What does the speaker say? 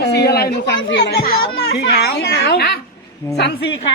สีอะไรหนูสั่งสีอะไรสีขาว สีขาว นะสั่งสีขาว